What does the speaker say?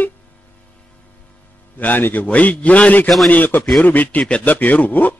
దానికి వైజ్ఞానికమనే ఒక పేరు పెట్టి, పెద్ద పేరు.